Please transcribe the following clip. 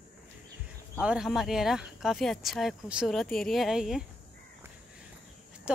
और हमारे यहाँ काफ़ी अच्छा है, खूबसूरत एरिया है ये। तो।